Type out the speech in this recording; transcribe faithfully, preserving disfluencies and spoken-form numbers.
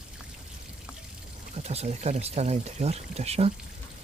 Gata, să care stea la interior, uite așa.